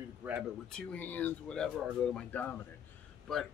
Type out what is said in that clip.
To grab it with two hands, whatever, or go to my dominant. But